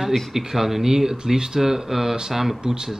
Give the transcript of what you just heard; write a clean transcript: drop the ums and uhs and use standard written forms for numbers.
Ik ga nu niet het liefste samen poetsen.